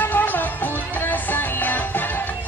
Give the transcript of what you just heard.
Mama Putra sayang.